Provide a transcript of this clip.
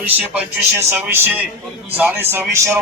2500, 2600, 2650.